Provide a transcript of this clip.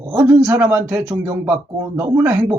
모든 사람한테 존경받고 너무나 행복.